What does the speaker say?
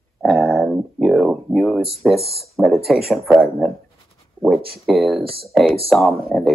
And you use this meditation fragment, which is a psalm and a